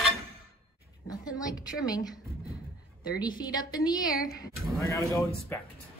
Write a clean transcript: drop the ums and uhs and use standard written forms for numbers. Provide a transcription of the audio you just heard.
Nothing like trimming. 30 feet up in the air. I gotta go inspect.